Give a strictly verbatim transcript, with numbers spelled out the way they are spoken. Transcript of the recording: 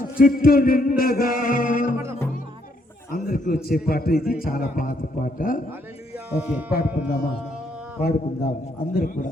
చుట్టూ నిండగా. అందరికి వచ్చే పాట ఇది, చాలా పాత పాట. ఓకే, పాడుకుందామా? పాడుకుందాం అందరు కూడా.